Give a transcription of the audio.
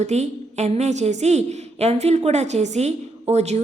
జ్యోతి MA చేసి MPhil కూడా చేసి ఓ.